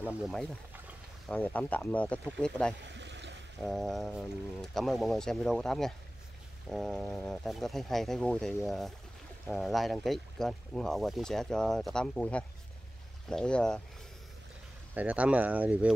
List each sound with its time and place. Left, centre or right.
0.0 s speech: centre
2.9 s stream: right
3.6 s speech: centre
15.0 s speech: centre